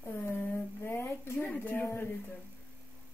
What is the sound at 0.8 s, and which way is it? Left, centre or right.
A woman's voice, left.